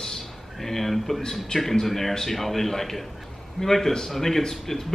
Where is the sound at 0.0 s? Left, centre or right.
Centre.